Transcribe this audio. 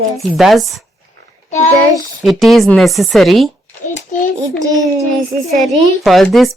Thus, Thus, it is necessary it is necessary for this.